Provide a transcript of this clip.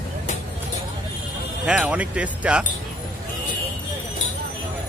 হ্যাঁ, অনেক টেস্টটা।